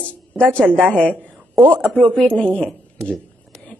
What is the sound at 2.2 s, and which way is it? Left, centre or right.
Speech, left.